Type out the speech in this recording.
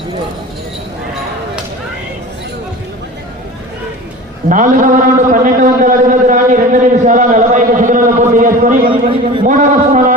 నాలుగవ రౌండ్ 1200 అడుగుల దూరాన్ని 2 నిమిషాల 45 సెకండ్లు పూర్తి చేసుకుని మూడవ స్థానానికి.